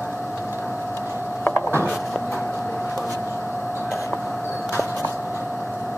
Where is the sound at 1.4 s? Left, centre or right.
Left.